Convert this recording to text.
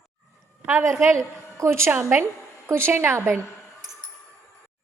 அவர்கள் குச்சாம்பன், குச்சனாபன்.